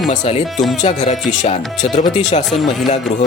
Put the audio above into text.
मसाले, तुमच्या घराची शान. छत्रपती शासन महिला गृह.